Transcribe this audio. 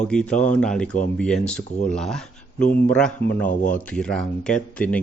Kita nalika mbiyen sekolah lumrah menawa dirangket dening.